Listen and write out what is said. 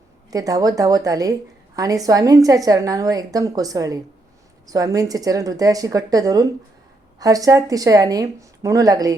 ते धावत धावत आले आणि स्वामींच्या चरणांवर एकदम कोसळले. स्वामींचे चरण हृदयाशी घट्ट धरून हर्षातिशयाने म्हणू लागले.